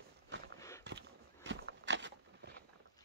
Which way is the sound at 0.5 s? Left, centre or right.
Centre.